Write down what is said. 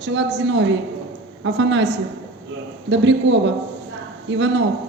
Шилак Зиновій. Афанасьєв. Добрякова. Іванов.